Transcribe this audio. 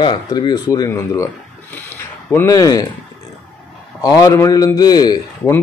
திருப்பி சூரியன் வந்துடுவார். ஒன்று 6 மணிலேருந்து 9.